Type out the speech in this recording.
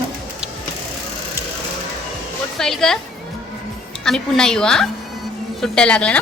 गोड स्माईल कर. आम्ही पुन्हा येऊ. हा, सुट्ट्या लागल्या ना.